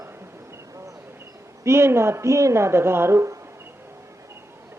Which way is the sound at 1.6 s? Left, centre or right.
Right.